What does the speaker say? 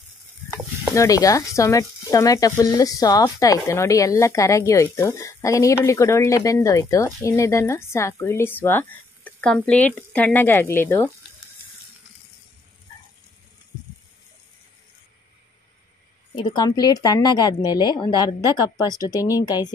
ನೋಡಿ ಈಗ tomato full soft ಆಯಿತು ನೋಡಿ, ಎಲ್ಲ ಕರಗಿ ಹೋಯಿತು. ಹಾಗೆ ನೀರುಳ್ಳಿ ಕೂಡ ಒಳ್ಳೆ ಬೆಂದೋಯ್ತು. ಇನ್ನು ಇದನ್ನು ಸಾಕು, ಇಳಿಸುವ. ಕಂಪ್ಲೀಟ್ ತಣ್ಣಗಾಗಲಿ ಇದು. ಇದು ಕಂಪ್ಲೀಟ್ ತಣ್ಣಗಾದ ಮೇಲೆ ಒಂದು ಅರ್ಧ ಕಪ್ಪಷ್ಟು ತೆಂಗಿನಕಾಯಿ.